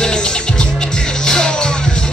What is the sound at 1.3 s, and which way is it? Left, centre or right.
Music, centre.